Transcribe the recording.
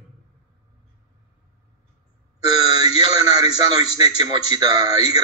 Jelena Rizanović neće moći da igra.